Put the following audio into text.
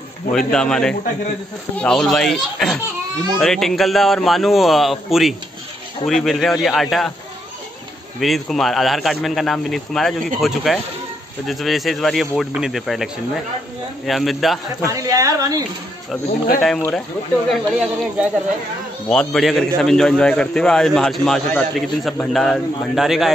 मोहित दा हमारे, राहुल भाई, अरे टिंकल दा और मानू पूरी बेल रहे हैं। और ये आटा विनीत कुमार, आधार कार्ड में इनका नाम विनीत कुमार है जो कि खो चुका है, तो जिस वजह से इस बार ये वोट भी नहीं दे पाए इलेक्शन में। ये अमित दा, तो अभी दिन का टाइम हो रहा है, बहुत बढ़िया करके सब एंजॉय करते हुए आज महाशिवरात्रि के दिन सब भंडारे का।